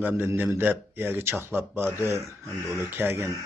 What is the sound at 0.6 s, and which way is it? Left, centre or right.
Speech, right.